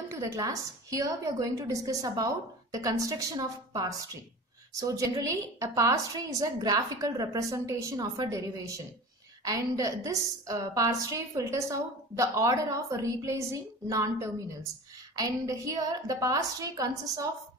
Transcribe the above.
Welcome to the class. Here we are going to discuss about the construction of parse tree. So generally a parse tree is a graphical representation of a derivation, and this parse tree filters out the order of replacing non-terminals. And here the parse tree consists of